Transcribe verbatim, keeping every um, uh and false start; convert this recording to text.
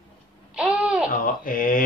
E. Oh, E.